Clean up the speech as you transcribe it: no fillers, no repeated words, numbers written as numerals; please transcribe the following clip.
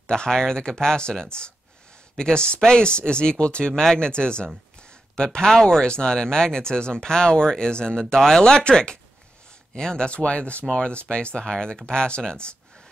the higher the capacitance. Because space is equal to magnetism. But power is not in magnetism, power is in the dielectric. Yeah, that's why the smaller the space, the higher the capacitance.